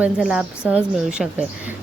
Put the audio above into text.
लाभ सहज मिळू शकेल.